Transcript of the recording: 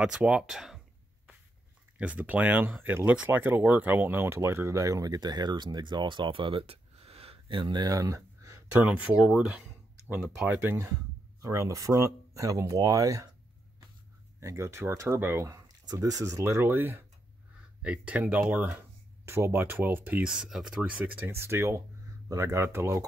Swapped is the plan. It looks like it'll work. I won't know until later today when we get the headers and the exhaust off of it. And then turn them forward, run the piping around the front, have them Y, and go to our turbo. So this is literally a $10 12 by 12 piece of 3/16 steel that I got at the local.